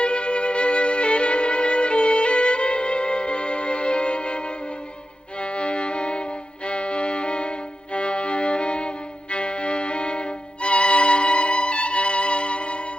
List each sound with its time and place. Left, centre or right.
0.0 s music: left